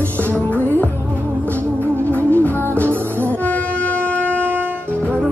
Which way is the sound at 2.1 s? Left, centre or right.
Left.